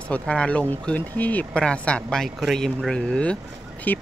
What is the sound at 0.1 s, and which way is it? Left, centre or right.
Speech, left.